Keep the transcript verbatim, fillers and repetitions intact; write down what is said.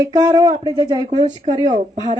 જયકારો આપણે જે જયઘોષ કર્યો ભારત.